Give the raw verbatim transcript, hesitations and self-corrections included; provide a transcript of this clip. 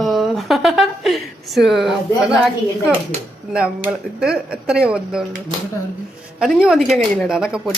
സൂപ്പറാക്കും നമ്മൾ. ഇത് എത്രയോ ഒന്നുള്ളൂ. അതിഞ്ഞി ഒന്നിക്കാൻ കഴിയില്ലടാ, അതൊക്കെ.